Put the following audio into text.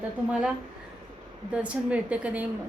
तर तुम्हाला दर्शन मिळते का नाही?